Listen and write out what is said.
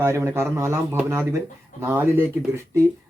കാര്യമാണ്. കാരണം നാലാം ഭവനാധിപൻ നാലിലേക്ക് ദൃഷ്ടി.